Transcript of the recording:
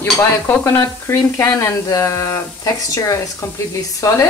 You buy a coconut cream can and the texture is completely solid.